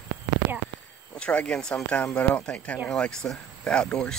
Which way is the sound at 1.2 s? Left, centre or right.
Centre.